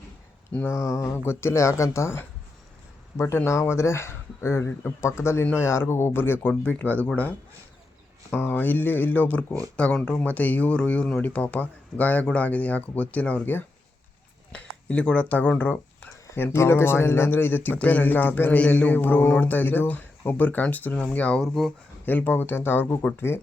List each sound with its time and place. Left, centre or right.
0.7 s speech: left
3.2 s speech: left
8.3 s speech: left
14.5 s speech: centre
21.4 s speech: centre
22.0 s speech: left